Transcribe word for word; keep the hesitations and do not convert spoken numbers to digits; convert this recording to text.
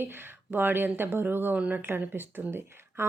Body అంతా బరువుగా ఉన్నట్లు అనిపిస్తుంది.